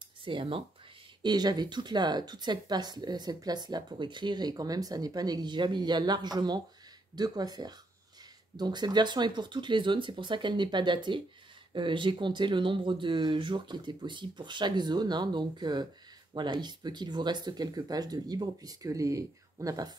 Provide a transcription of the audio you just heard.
CM1. Et j'avais toute cette place-là pour écrire, et quand même, ça n'est pas négligeable. Il y a largement de quoi faire. Donc cette version est pour toutes les zones, c'est pour ça qu'elle n'est pas datée. J'ai compté le nombre de jours qui étaient possibles pour chaque zone, hein, donc voilà, il se peut qu'il vous reste quelques pages de libre, puisque on n'a pas